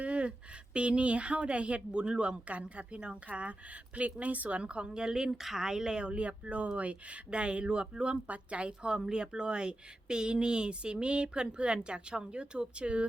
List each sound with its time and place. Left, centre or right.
0.0 s speech: right